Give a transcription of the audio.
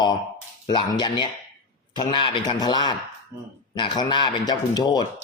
หลังยันเนี้ย ข้างหน้าเป็นคันธราช นะข้างหน้าเป็นเจ้าคุณโชติ